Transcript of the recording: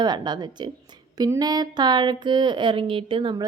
വേണ്ടാന്ന് വെച്ച്. പിന്നെ താഴേക്ക് ഇറങ്ങിയിട്ട് നമ്മൾ.